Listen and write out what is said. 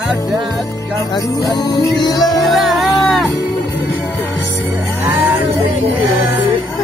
Aku gila.